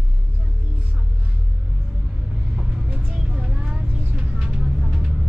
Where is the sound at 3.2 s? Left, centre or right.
Centre.